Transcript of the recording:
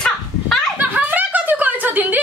आइ त हमरा कथि कहै छथिन?